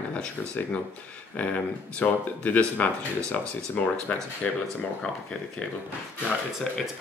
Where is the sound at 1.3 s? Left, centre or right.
Left.